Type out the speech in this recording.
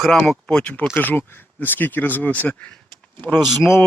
Рамок, потім покажу, наскільки розвився розмова.